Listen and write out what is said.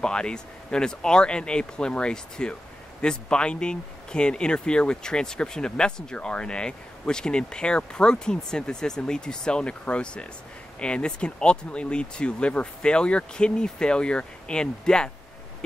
Antibodies known as RNA polymerase II. This binding can interfere with transcription of messenger RNA, which can impair protein synthesis and lead to cell necrosis. And this can ultimately lead to liver failure, kidney failure, and death.